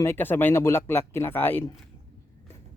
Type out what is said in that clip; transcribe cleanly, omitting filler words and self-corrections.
May kasabay na bulaklak kinakain.